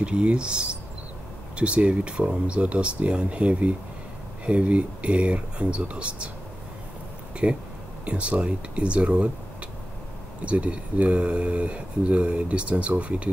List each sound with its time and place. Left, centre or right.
0.0 s speech: right
7.4 s speech: right
10.4 s speech: right